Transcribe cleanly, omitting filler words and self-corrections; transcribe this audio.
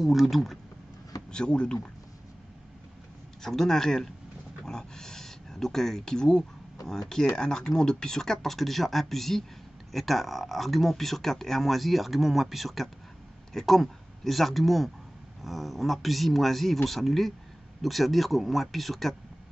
Ou le double. 0 ou le double. Ça vous donne un réel. Voilà. Donc qui est un argument de pi sur 4, parce que déjà 1 plus i est un argument pi sur 4 et 1 moins i argument moins pi sur 4. Et comme les arguments, on a plus i moins i, ils vont s'annuler. Donc ça veut dire que moins pi sur 4.